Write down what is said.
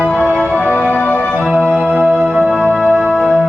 (no speech)